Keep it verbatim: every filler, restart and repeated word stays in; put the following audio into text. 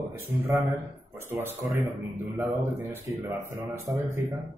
Es un runner, pues tú vas corriendo de un lado a otro, tienes que ir de Barcelona hasta Bélgica.